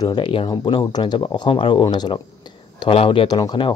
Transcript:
ইয়াৰ সম্পূৰ্ণ শুদ্ধ যাব অসম আৰু অৰুণাচলক। ধলা শদিয়া দলংখনে।